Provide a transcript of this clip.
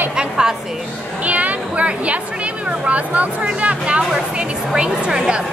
And classy. And yesterday we were Roswell turned up, now we're Sandy Springs turned up.